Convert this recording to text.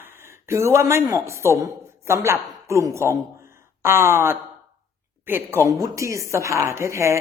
ถือว่าไม่เหมาะสมสำหรับกลุ่มของ เพจของวุฒิสภาแท้ๆ